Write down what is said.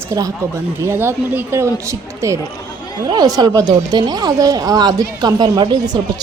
ನಮಸ್ಕಾರ ಹಾಕೋ ಬಂದ್ವಿ. ಅದಾದಮೇಲೆ ಈ ಕಡೆ ಒಂದು ಚಿಕ್ಕ ತೇರು, ಅಂದರೆ ಸ್ವಲ್ಪ ದೊಡ್ಡದೇ ಅದು. ಅದಕ್ಕೆ ಕಂಪೇರ್ ಮಾಡಿದ್ರೆ ಇದು ಸ್ವಲ್ಪ.